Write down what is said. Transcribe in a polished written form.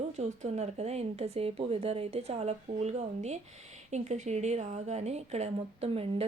చూస్తున్నారు కదా, ఎంతసేపు వెదర్ అయితే చాలా కూల్గా ఉంది. ఇంకా షిరిడి రాగానే ఇక్కడ మొత్తం ఎండ.